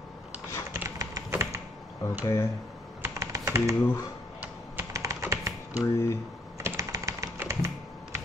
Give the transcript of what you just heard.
Okay, 2, 3.